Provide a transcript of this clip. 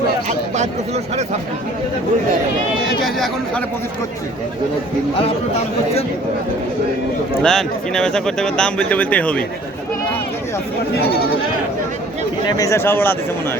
বাদ করছিল 26.5, এখন 25.5 করছে। আর আপনি দাম করছেন? নেন, কিনা বেচা করতে করতে দাম বলতে বলতেই হবে। কিনা বেচা সব ওড়া দিছে মনে হয়।